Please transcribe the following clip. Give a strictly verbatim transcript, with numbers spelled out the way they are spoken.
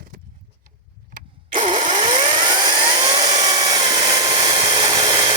(no speech)